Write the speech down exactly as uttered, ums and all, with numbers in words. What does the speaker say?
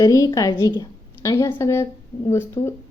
तरीही काळजी घ्या. आणि ह्या सगळ्या वस्तू.